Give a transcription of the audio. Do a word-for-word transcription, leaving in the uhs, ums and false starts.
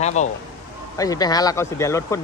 หาเว้าไปสิไปหาลักเอาทะเบียนรถคน